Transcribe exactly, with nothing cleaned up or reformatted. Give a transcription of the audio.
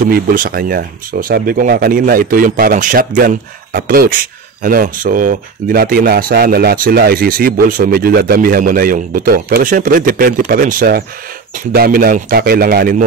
Sumibol sa kanya. So sabi ko nga kanina, ito yung parang shotgun approach. Ano, so hindi natin inaasahan na lahat sila ay sisibol, so medyo dadamihan mo na yung buto. Pero syempre, depende pa rin sa dami ng kakailanganin mo.